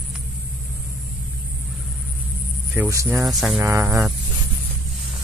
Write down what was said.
Viewsnya sangat.